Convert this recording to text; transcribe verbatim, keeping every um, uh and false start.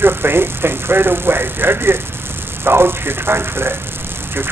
是分分出来的外边的道气传出来，就。